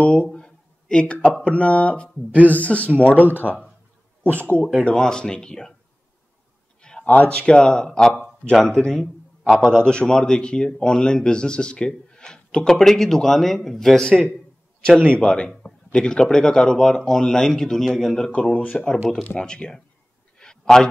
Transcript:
एक अपना business model था उसको एडवांस नहीं किया। आज क्या आप जानते नहीं, आप आदाद शुमार देखिए ऑनलाइन बिजनेसेस के, तो कपड़े की दुकानें वैसे चल नहीं पा रही, लेकिन कपड़े का कारोबार ऑनलाइन की दुनिया के अंदर करोड़ों से अरबों तक पहुंच गया है। आज।